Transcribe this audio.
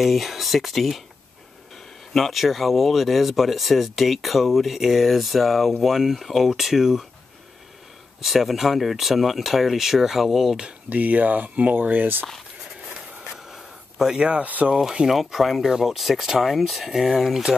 A60. Not sure how old it is, but it says date code is 102700, so I'm not entirely sure how old the mower is. But yeah, so, you know, primed her about 6 times, and